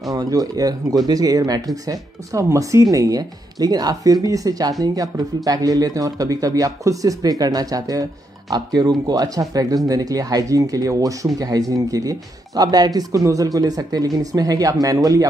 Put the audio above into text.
जो गोदरेज का air matrix है उसका मशीन नहीं है, लेकिन आप फिर भी इसे चाहते हैं कि आप रिफिल पैक ले लेते हैं और कभी कभी आप खुद से स्प्रे करना चाहते हैं आपके रूम को अच्छा फ्रेग्रेंस देने के लिए, हाइजीन के लिए, वॉशरूम के हाइजीन के लिए, तो आप डायरेक्ट इसको नोजल को ले सकते हैं। लेकिन इसमें है कि आप मैनुअली।